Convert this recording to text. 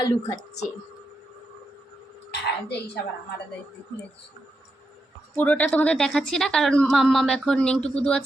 আলু খাচ্ছে। পুরোটা তোমাদের দেখাচ্ছি না, কারণ মাম্মাম এখন নেংটু পুদু আছে।